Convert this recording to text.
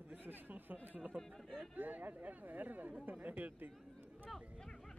ठीक।